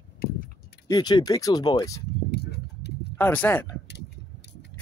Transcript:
YouTube Pixels, boys. 100%.